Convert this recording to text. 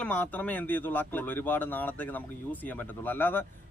മാത്രമേ എന്ത് ചെയ്യത്തുള്ളൂ, ആ ഒരുപാട് നാളത്തേക്ക് നമുക്ക് യൂസ് ചെയ്യാൻ പറ്റത്തുള്ളൂ. അല്ലാതെ